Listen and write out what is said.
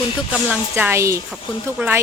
คุณทุกกำลังใจ ขอบคุณทุกไลค์